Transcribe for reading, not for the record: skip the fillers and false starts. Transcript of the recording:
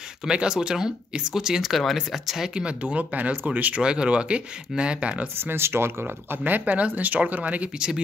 तो मैं क्या सोच रहा हूँ, इसको चेंज करवाने से अच्छा है कि मैं दोनों पैनल्स को डिस्ट्रॉय करवा के नए पैनल्स इसमें इंस्टॉल करवा दूँ। अब नए पैनल्स इंस्टॉल करवाने के पीछे भी